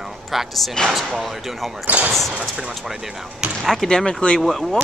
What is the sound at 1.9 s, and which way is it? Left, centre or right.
Speech, right.